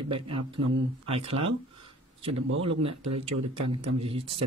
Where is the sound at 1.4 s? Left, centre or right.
Centre.